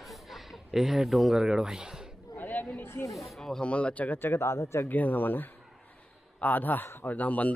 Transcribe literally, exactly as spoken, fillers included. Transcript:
ये है डोंगरगढ़ भाई। तो हमन ला चगत चगत आधा चग गए हमन आधा और एकदम बंद।